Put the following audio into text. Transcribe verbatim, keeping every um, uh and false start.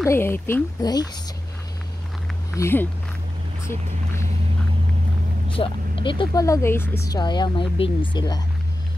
I think, guys. Sit. So, dito pala guys is Chaya, may bin sila.